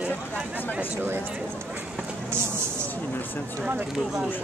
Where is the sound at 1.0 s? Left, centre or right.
Right.